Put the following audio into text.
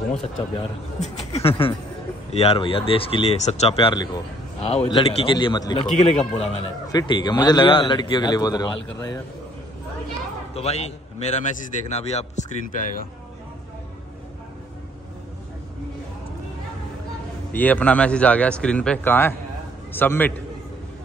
सच्चा प्यार। यार भैया देश के लिए सच्चा प्यार लिखो, हाँ, लड़की के लिए मत लिखो। लड़की के लिए कब बोला मैंने? फिर ठीक है, मुझे लगा लड़कियों के लिए बोल रहे हो। कर रहा है यार। तो भाई मेरा मैसेज देखना अभी आप स्क्रीन पे आएगा। ये अपना मैसेज आ गया स्क्रीन पे, कहाँ है? सबमिट।